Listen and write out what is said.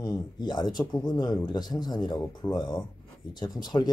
이 아래쪽 부분을 우리가 생산이라고 불러요. 이 제품 설계.